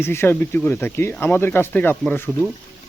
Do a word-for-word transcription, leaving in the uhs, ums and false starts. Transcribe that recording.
হিসাবে বিক্রি করে থাকি। আমাদের কাছ থেকে আপনারা শুধু।